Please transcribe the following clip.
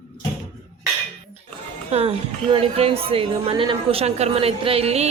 ಹಾಂ, ನೋಡಿ ಫ್ರೆಂಡ್ಸ್, ಇದು ಮೊನ್ನೆ ನಮ್ಮ ಕುಶಾಂಕರ್ ಮನೆ ಹತ್ರ ಇಲ್ಲಿ.